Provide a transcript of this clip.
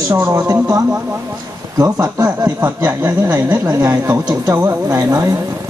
So đo tính toán. Cửa Phật á, thì Phật dạy như thế này, nhất là Ngài Tổ Triệu Châu á, Ngài nói.